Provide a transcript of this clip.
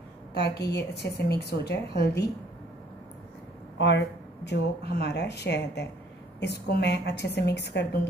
ताकि ये अच्छे से मिक्स हो जाए। हल्दी और जो हमारा शहद है इसको मैं अच्छे से मिक्स कर दूँगी।